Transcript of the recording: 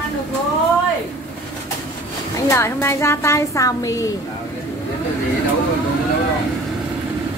Được rồi. Anh Lợi hôm nay ra tay xào mì. Gì nấu rồi tôi nấu.